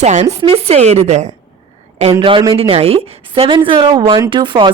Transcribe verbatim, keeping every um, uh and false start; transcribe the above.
Chance miss ചെയ്യരുത്. എൻറോൾമെന്റിനായി seven zero one two four.